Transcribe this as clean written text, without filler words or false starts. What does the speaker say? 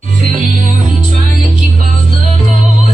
More, trying to keep out the cold.